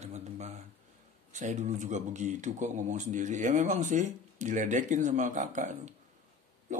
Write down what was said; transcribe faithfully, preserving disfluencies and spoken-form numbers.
Teman-teman. Saya dulu juga begitu kok ngomong sendiri. Ya memang sih diledekin sama kakak tuh. Lo